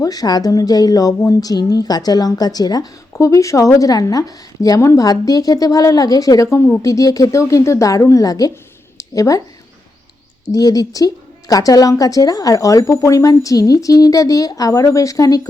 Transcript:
স্বাদ অনুযায়ী লবণ, চিনি, কাঁচা লঙ্কা চেরা। খুবই সহজ রান্না, যেমন ভাত দিয়ে খেতে ভালো লাগে সেরকম রুটি দিয়ে খেতেও কিন্তু দারুণ লাগে। এবার দিয়ে দিচ্ছি কাঁচা লঙ্কা চেরা আর অল্প পরিমাণ চিনি। চিনিটা দিয়ে আবারও বেশ খানিক।